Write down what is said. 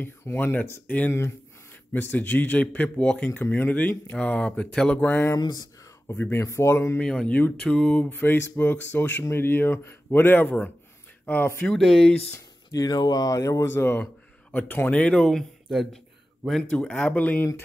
One that's in Mr. GJ Pip Walking community, the Telegrams, or if you've been following me on YouTube, Facebook, social media, whatever. A few days, you know, there was a tornado that went through Abilene,